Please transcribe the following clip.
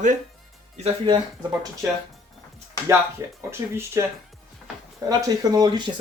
I za chwilę zobaczycie jakie. Oczywiście raczej chronologicznie.